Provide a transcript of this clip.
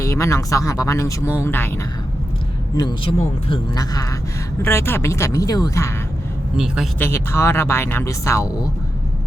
มาหนองสองห้องประมาณ1 ชั่วโมงได้นะคะ1 ชั่วโมงถึงนะคะเลยถ่ายบรรยากาศมาให้ดูค่ะ นี่ก็จะเห็นท่อระบายน้ำหรือเสา